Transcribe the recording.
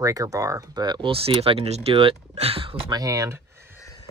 Breaker bar, but we'll see if I can just do it with my hand.